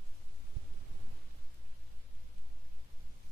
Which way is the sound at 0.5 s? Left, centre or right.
Right.